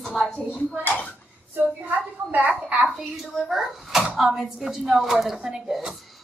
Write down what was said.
The lactation clinic. So if you have to come back after you deliver, it's good to know where the clinic is.